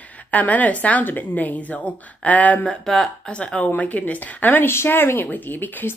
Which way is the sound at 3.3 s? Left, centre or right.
Centre.